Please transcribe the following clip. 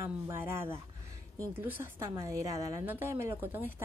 Ambarada, incluso hasta maderada. La nota de melocotón está